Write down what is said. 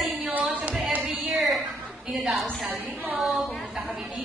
Inyo. Siyempre, every year, dinadaos namin ito, pumunta kami dito.